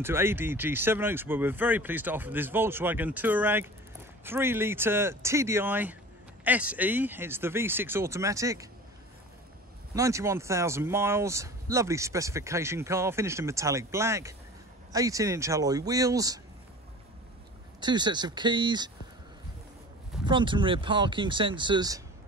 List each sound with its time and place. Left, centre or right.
0.0 s speech: centre
9.9 s speech: centre
17.7 s speech: centre
20.2 s speech: centre